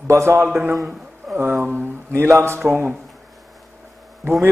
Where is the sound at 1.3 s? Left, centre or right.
Right.